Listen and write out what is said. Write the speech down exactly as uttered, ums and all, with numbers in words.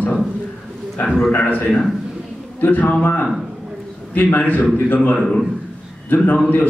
छ, काठमाडौँ टाढा छैन। त्यो ठाउँमा ती मानिसहरू, ती दनुवारहरू जुन ठाउँमा त्यो।